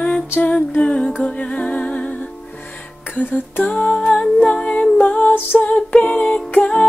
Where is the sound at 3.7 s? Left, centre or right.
Centre.